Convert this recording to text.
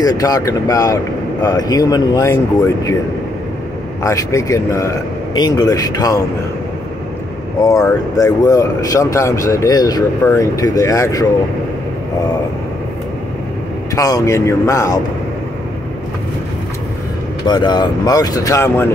They're talking about human language, and I speak in English tongue, or they will, sometimes it is referring to the actual tongue in your mouth. But most of the time when